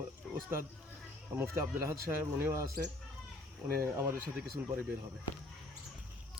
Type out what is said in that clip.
ওস্তাদ মুফতি আব্দুল আহাদ সাহেব উনিও আছে, উনি আমাদের সাথে কিছুক্ষণ পরে বের হবে।